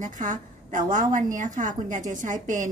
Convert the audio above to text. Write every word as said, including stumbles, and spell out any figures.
นะคะ แต่ว่าวันนี้ค่ะคุณยายจะใช้เป็น